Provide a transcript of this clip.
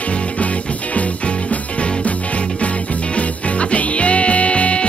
I say yeah.